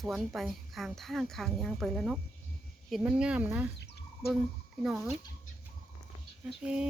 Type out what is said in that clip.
สวนไปข้างทางข้างหยังไปแล้วเนาะ เห็นมันงามนะ เบิ่งพี่น้องเอ้ย โอเค